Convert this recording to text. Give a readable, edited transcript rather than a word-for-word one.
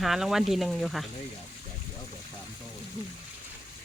หารางวัลที่หนึ่งอยู่ค่ะ เลยอยากจะเอาแบบตามโต